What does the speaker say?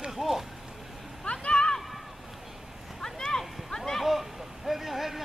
줘. 반대! 반대! 반대! 해 그냥 해 그냥.